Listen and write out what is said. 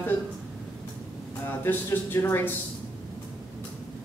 This just generates